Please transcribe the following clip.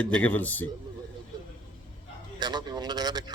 দেখে ফেলছি। কেন, তুমি অন্য জায়গায় দেখছো?